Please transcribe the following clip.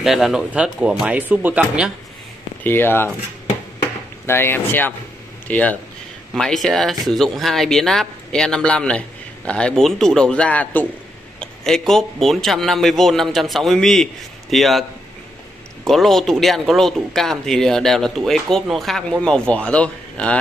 Đây là nội thất của máy Super Cộng nhé. Thì đây anh em xem. Thì máy sẽ sử dụng hai biến áp E55 này. Đấy, 4 tụ đầu ra, tụ Ecop 450V 560 mi. Thì có lô tụ đen, có lô tụ cam thì đều là tụ Ecop, nó khác mỗi màu vỏ thôi. Đấy.